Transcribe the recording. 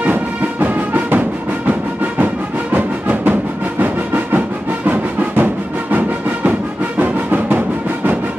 (no speech)